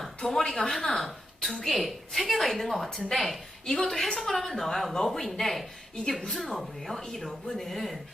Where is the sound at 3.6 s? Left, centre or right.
Centre.